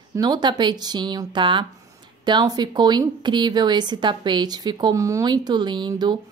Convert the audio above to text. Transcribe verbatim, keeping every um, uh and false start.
no tapetinho, tá? Então, ficou incrível esse tapete, ficou muito lindo.